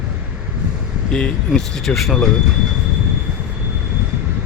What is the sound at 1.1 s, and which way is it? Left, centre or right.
Speech, centre.